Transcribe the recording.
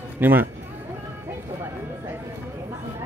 Ini, Mak.